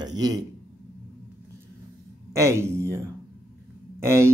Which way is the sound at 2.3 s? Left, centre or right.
Centre.